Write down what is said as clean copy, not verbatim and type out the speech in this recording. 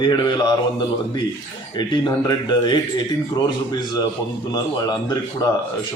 17,600 మంది 18 crores rupees పొందుతున్నారు. వాళ్ళందరికీ కూడా.